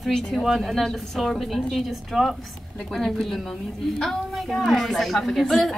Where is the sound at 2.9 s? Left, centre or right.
Centre.